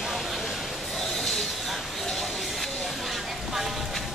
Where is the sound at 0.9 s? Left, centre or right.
Centre.